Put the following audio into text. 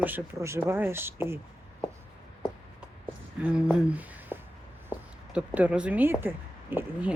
Вже проживаєш і. Тобто, розумієте,